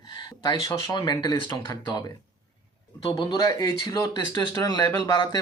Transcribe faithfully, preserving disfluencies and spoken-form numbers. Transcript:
তাই সবসময় mentally strong থাকতে হবে। তো বন্ধুরা, এই ছিল টেস্টোস্টেরন লেভেল বাড়াতে।